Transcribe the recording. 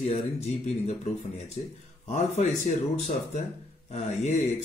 Are in GP நீங்கள் prove பண்ணியாச்சு. Alpha is a roots of the a.